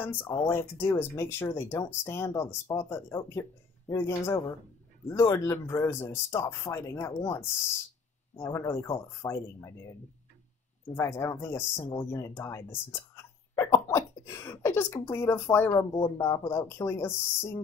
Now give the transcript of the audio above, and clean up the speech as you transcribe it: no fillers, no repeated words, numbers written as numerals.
All I have to do is make sure they don't stand on the spot that... Oh, here the game's over. Lord Lumbroso, stop fighting at once. I wouldn't really call it fighting, my dude. In fact, I don't think a single unit died this entire... Oh my... I just completed a Fire Emblem map without killing a single...